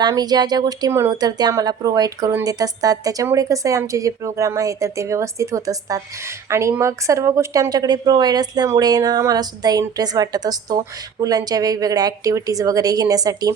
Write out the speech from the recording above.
आम्ही ज्या ज्या गोष्टी म्हणू तर ते आम्हाला प्रोव्हाइड करून देत असतात. त्याच्यामुळे कसं आहे, आमचे जे प्रोग्राम आहे तर ते व्यवस्थित होत असतात. आणि मग सर्व गोष्टी आमच्याकडे प्रोव्हाइड असल्यामुळे ना आम्हालासुद्धा इंटरेस्ट वाटत असतो मुलांच्या वेगवेगळ्या ॲक्टिव्हिटीज वगैरे घेण्यासाठी.